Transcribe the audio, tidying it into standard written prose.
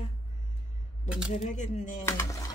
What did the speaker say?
몸살하겠네.